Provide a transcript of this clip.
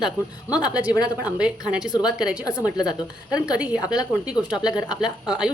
दाखवून मग आपल्या जीवनात आपण आंबे खाण्याची सुरुवात करायची असं म्हटलं जातं. कारण कधीही आपल्याला कोणती गोष्ट आपल्या आयुष्यात.